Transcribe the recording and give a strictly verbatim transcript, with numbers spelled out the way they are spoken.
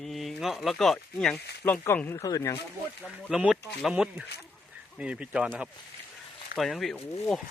มีเงาะแล้วก็อีหยังล่องกล้องเขาเอิ้นหยัง ละมุดละมุด นี่พี่จอนนะครับ ต่อยังพี่โอ้